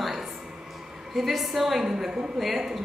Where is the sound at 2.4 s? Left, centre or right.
Centre.